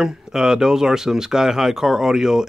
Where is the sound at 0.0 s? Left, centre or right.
Centre.